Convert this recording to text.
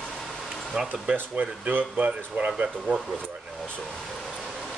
Not the best way to do it, but it's what I've got to work with right now. So.